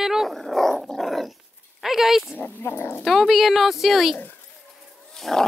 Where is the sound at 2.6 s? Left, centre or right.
Left.